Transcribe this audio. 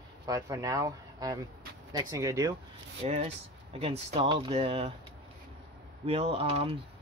But for now, next thing I'm gonna do is I'm gonna install the wheel.